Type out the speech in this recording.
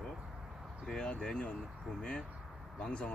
그래야 내년 봄에 왕성한.